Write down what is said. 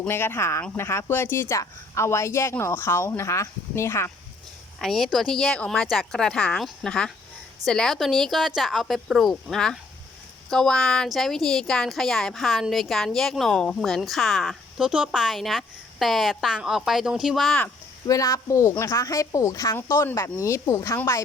ในกระถางนะคะ เพื่อที่จะเอาไว้แยกหน่อเขานะคะ นี่ค่ะ อันนี้ตัวที่แยกออกมาจากกระถางนะคะ เสร็จแล้วตัวนี้ก็จะเอาไปปลูกนะคะ กวานใช้วิธีการขยายพันธุ์โดยการแยกหน่อเหมือนข่าทั่ว ๆ ไปนะ แต่ต่างออกไปตรงที่ว่าเวลาปลูกนะคะ ให้ปลูกทั้งต้นแบบนี้ปลูกทั้งใบ